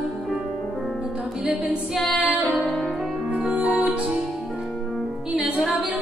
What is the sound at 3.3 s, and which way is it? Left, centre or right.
Music, centre.